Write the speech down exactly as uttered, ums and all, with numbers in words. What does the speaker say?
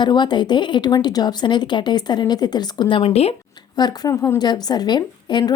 తరువాత అయితే ఎటువంటి జాబ్స్ అనేది కేటాయిస్తారనేది తెలుసుకుందామండి. Work from home job survey enrol.